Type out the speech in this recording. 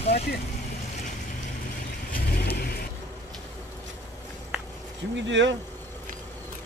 Fatih. Kim gidiyor?